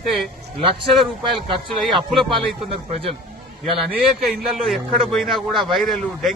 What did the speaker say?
లక్షల రూపాయలు ఖర్చులయ్యి అప్పుల పాలవుతున్నారు ప్రజలు. ఇవాళ అనేక ఇళ్లలో ఎక్కడ పోయినా కూడా వైరల్,.